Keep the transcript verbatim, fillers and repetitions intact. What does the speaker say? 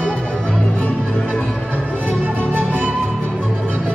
(no speech)